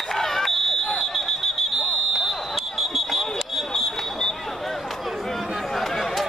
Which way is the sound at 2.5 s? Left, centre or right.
Centre.